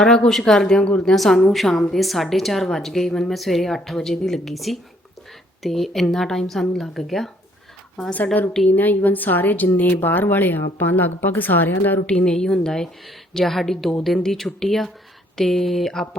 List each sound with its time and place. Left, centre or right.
0.0 s speech: centre
0.8 s a woman's voice: left
1.1 s a woman's voice: centre
8.7 s speech: left
12.0 s a woman's voice: centre